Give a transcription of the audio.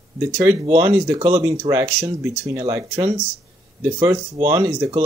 The third one is the Coulomb interaction between electrons. The fourth one is the